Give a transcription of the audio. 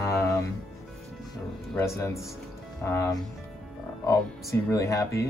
The residents all seem really happy.